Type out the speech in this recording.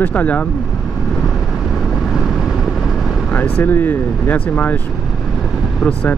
Talhados. Aí se ele viesse mais pro centro.